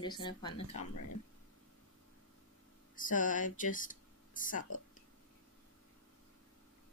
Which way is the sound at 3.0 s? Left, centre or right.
Left.